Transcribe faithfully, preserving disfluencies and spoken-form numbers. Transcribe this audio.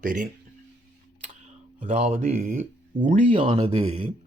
பெறின். அதாவது உளியானது.